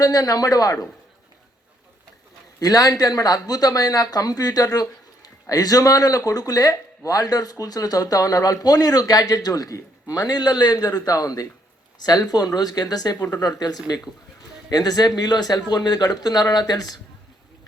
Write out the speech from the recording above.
నమ్మడు వాడు. ఇలాంటి అనమాట అద్భుతమైన కంప్యూటర్ యజమానుల కొడుకులే వాల్డోర్ఫ్ స్కూల్స్లో చదువుతూ ఉన్నారు. వాళ్ళు పోనీరు గ్యాడ్జెట్ జోలికి. మన ఇళ్ళల్లో ఏం జరుగుతూ ఉంది? సెల్ ఫోన్ రోజుకి ఎంతసేపు ఉంటున్నారో తెలుసు మీకు. ఎంతసేపు మీలో సెల్ ఫోన్ మీద గడుపుతున్నారో నాకు తెలుసు.